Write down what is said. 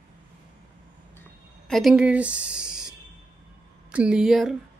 I think it is clear.